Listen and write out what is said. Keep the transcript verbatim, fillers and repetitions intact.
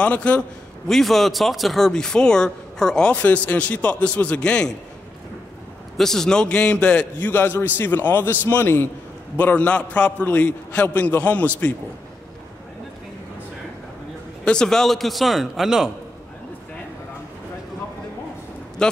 Monica, we've uh, talked to her before, her office, and she thought this was a game. This is no game that you guys are receiving all this money, but are not properly helping the homeless people. I understand your concern. I really appreciate It's a valid concern, I know. I understand, but I'm trying to help you the most.